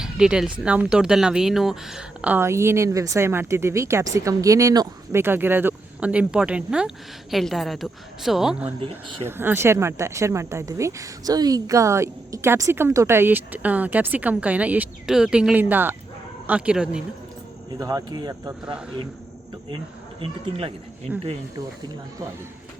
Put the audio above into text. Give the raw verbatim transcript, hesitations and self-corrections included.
Details, ನಮ್ಮ ತೋಟದಲ್ಲಿ ನಾವೇನು ಏನೇನು ವ್ಯವಸಾಯ ಮಾಡ್ತಿದ್ದೀವಿ, ಕ್ಯಾಪ್ಸಿಕಮ್ಗೆ ಏನೇನು ಬೇಕಾಗಿರೋದು ಒಂದು ಇಂಪಾರ್ಟೆಂಟ್ನ ಹೇಳ್ತಾ ಇರೋದು. ಸೊ ನಿಮ್ಮೊಂದಿಗೆ ಶೇರ್ ಶೇರ್ ಮಾಡ್ತಾ ಶೇರ್ ಮಾಡ್ತಾ ಇದ್ದೀವಿ. ಸೊ ಈಗ ಈ ಕ್ಯಾಪ್ಸಿಕಮ್ ತೋಟ ಎಷ್ಟು, ಕ್ಯಾಪ್ಸಿಕಮ್ ಕಾಯಿನ ಎಷ್ಟು ತಿಂಗಳಿಂದ ಹಾಕಿರೋದು ನೀನು? ಇದು ಹಾಕಿ ಹತ್ತತ್ರ ಎಂಟು ಎಂಟು ಎಂಟು ತಿಂಗಳಾಗಿದೆ. ಎಂಟು ಎಂಟೂವರೆ ತಿಂಗಳಂತೂ ಆಗಿದೆ.